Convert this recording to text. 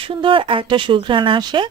সুন্দর একটা সুঘ্রাণ আসে।